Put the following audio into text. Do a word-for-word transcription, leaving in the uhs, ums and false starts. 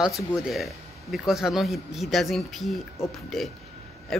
To go there because I know he, he doesn't pee up there.